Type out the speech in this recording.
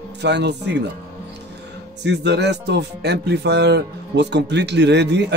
final signal. Since the rest of amplifier was completely ready,